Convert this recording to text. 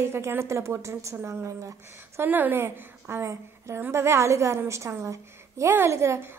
இருக்க கிணத்துல போட்டுருன்னு சொன்னாங்கங்க. சொன்னவொடனே அவன் ரொம்பவே அழுக ஆரம்பிச்சிட்டாங்க. ஏன் அழுகிற?